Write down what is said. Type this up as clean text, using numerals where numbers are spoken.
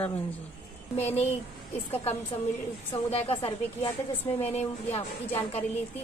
मैंने इसका समुदाय का सर्वे किया था, जिसमें मैंने यहाँ की जानकारी ली थी।